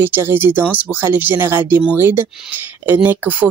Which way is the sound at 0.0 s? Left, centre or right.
Right.